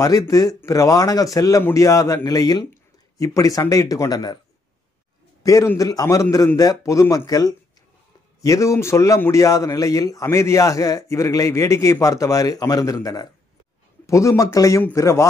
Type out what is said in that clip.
மறித்து பிற வாகனங்கள் செல்ல முடியாத நிலையில் இப்படி சண்டையிட்டுக் கொண்டனர். பேருந்தில் அமர்ந்திருந்த பொதுமக்கள் எதுவும் சொல்ல முடியாத நிலையில் அமைதியாக இவர்களை வேடிக்கை பார்த்தவாறு அமர்ந்திருந்தனர். பொதுமக்களையும் பிற.